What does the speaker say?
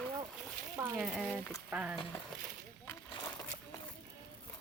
เนี่ยแอร์ติดปลานะ